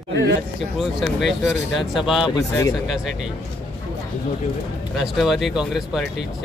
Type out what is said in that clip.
आज चिपळूण संगमेश्वर विधानसभा मतदारसंघासाठी राष्ट्रवादी काँग्रेस पार्टीच्या.